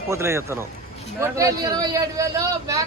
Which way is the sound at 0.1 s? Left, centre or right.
Centre.